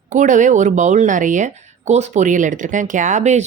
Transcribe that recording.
கூடவே ஒரு பவுல் நிறைய கோஸ் பொரியல் எடுத்திருக்கேன். கேபேஜ்.